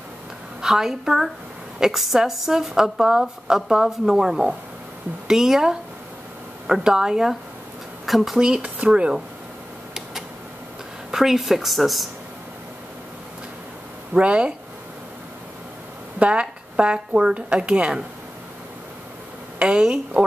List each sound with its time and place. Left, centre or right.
0.6 s a woman's voice: centre
8.4 s speech: centre
11.1 s a woman's voice: centre
14.1 s speech: centre
16.2 s speech: centre
19.6 s speech: centre